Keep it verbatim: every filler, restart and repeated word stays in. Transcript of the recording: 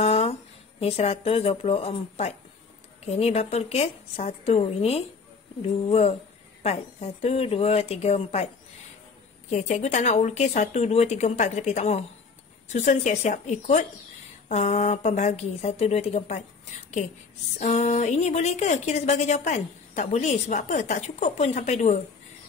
Ni seratus dua puluh empat. Okey, ni berapa lukis? Satu. Ini dua, empat. Satu, dua, tiga, empat. Okey, cikgu tak nak lukis satu, dua, tiga, empat ke tepi, tak mau. Susun siap-siap ikut uh, pembahagi. Satu, dua, tiga, empat. Okey, uh, ini boleh ke kira sebagai jawapan? Tak boleh. Sebab apa? Tak cukup pun sampai dua.